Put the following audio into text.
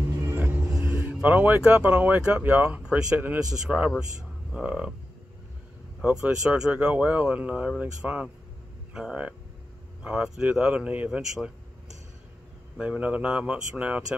If I don't wake up, I don't wake up, y'all. Appreciate the new subscribers. Hopefully surgery will go well and everything's fine. All right. I'll have to do the other knee eventually. Maybe another 9 months from now, 10